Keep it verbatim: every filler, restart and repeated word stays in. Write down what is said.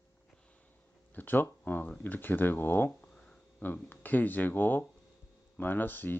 됐죠? 어, 이렇게 되고 어, k제곱 마이너스.